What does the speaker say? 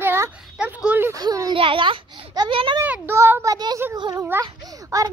तब स्कूल खुल जाएगा। तब ये ना मैं 2 बजे से खोलूँगा और।